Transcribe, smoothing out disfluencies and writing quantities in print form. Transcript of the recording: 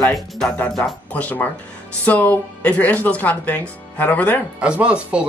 Like, dot, dot, dot, question mark. So if you're into those kind of things, head over there. As well as full